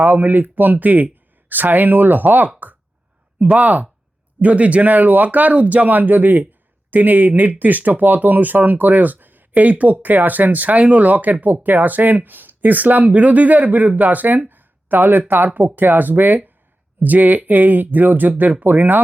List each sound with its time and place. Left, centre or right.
0.0 s speech: right